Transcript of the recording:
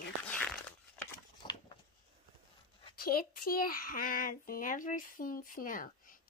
Kitty has never seen snow.